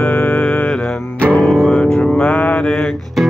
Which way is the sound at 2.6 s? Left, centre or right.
Centre.